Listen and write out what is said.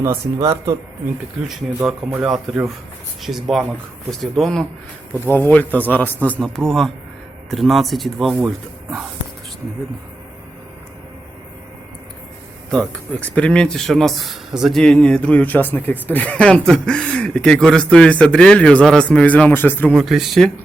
У нас інвертор, він підключений до акумуляторів, 6 банок послідовно по 2 вольта. Зараз у нас напруга 13,2 вольта. Точно не видно. Так, в експерименті ще в нас задіяні другий учасник експерименту, який користується дрелью. Зараз ми візьмемо ще струмокліщі.